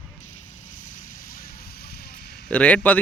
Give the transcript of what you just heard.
Rate.